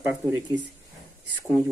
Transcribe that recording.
Pastor aqui esconde.